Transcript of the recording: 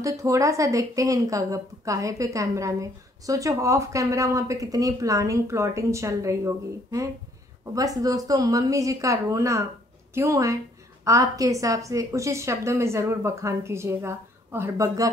तो थोड़ा सा देखते हैं इनका गप काहे पे कैमरा में, सोचो ऑफ कैमरा वहाँ पे कितनी प्लानिंग प्लॉटिंग चल रही होगी हैं। बस दोस्तों मम्मी जी का रोना क्यों है आपके हिसाब से उचित शब्दों में ज़रूर बखान कीजिएगा। और बग्गा।